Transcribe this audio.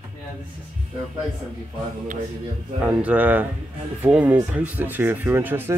They were playing 75 on the radio the other day. And Vaughan will post it to you if you're interested.